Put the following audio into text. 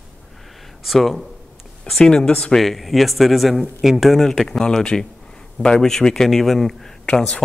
So, seen in this way, yes, there is an internal technology by which we can even transform.